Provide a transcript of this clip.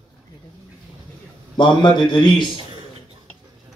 Mohammad Idris.